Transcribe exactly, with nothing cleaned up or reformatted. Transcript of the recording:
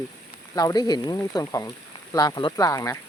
เราได้เห็นในส่วนของรางของรถรางนะ